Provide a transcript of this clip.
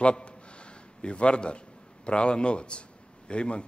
Klap i Vardar, prala novac. Ja imam.